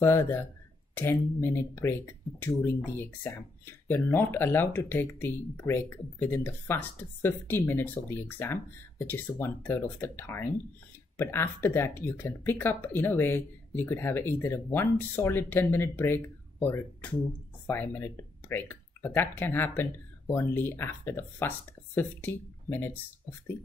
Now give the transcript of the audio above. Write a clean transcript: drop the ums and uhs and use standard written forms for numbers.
further 10-minute break during the exam. You're not allowed to take the break within the first 50 minutes of the exam, which is 1/3 of the time. But after that, you can pick up in a way you could have either a one solid 10-minute break or a 2 5-minute break. But that can happen only after the first 50 minutes of the